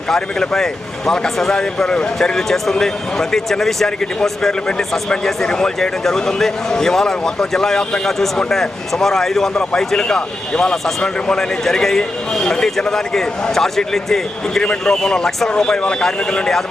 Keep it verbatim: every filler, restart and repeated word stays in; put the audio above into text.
కార్మికులపై వాళ్ళ కష్టసాధింపు చర్యలు చేస్తుంది. ప్రతి చిన్న విషయానికి డిపోస్ పేర్లు పెట్టి సస్పెండ్ చేసి రిమూవ్ చేయడం జరుగుతుంది. ఇవాళ మొత్తం జిల్లా వ్యాప్తంగా చూసుకుంటే సుమారు ఐదు వందల పైచిలుక ఇవాళ సస్పెండ్ రిమూవ్ అనేవి జరిగాయి. ప్రతి చిన్నదానికి ఛార్జ్షీట్లు ఇచ్చి ఇంక్రిమెంట్ రూపంలో లక్షల రూపాయలు వాళ్ళ కార్మికుల నుండి.